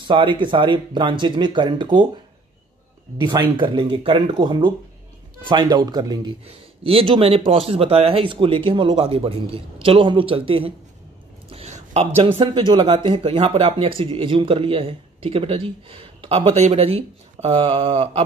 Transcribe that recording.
सारे के सारे ब्रांचेज में करंट को डिफाइन कर लेंगे, करंट को हम लोग फाइंड आउट कर लेंगे। ये जो मैंने प्रोसेस बताया है इसको लेके हम लोग आगे बढ़ेंगे। चलो हम लोग चलते हैं। अब जंक्शन पे जो लगाते हैं, यहाँ पर आपने एक्स एज्यूम कर लिया है, ठीक है बेटा जी। तो अब बताइए बेटा जी, अब।